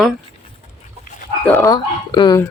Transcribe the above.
Ito oh.